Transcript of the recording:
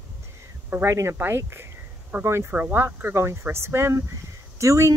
or riding a bike, or going for a walk, or going for a swim, doing